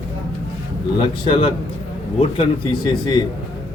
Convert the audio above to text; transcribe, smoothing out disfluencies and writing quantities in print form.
లక్షల ఓట్లను తీసేసి.